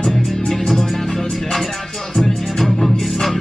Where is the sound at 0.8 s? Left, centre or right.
Centre.